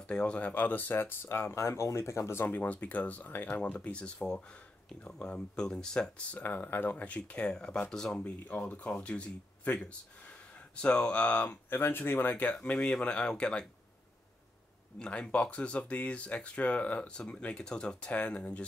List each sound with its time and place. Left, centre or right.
0.0 s speech: centre
6.4 s speech: left; by 8.2 s centre
8.2 s speech: left
15.0 s speech: centre